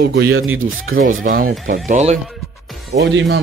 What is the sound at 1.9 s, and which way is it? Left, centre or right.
Speech, right.